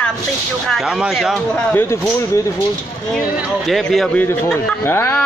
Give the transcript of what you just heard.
30อยู่ค่ะ เจ้ามาเจ้า beautiful beautiful เจ๊เบียร์ beautiful.